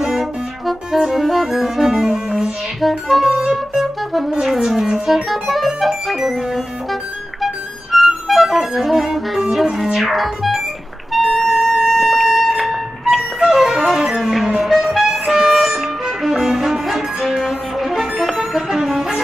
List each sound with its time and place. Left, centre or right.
0.0 s music: centre
2.0 s music: centre
2.8 s music: centre
7.9 s music: centre
11.9 s alarm: centre
13.5 s music: centre